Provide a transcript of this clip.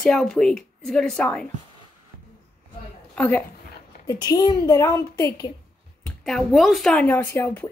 Yasiel Puig is going to sign. Okay, the team that I'm thinking that will sign Yasiel Puig.